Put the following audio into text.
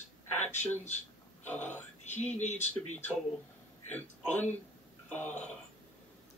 Actions, he needs to be told an